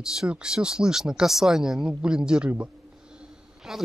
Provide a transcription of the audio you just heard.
Все слышно, касание. Ну, блин, где рыба? Смотри.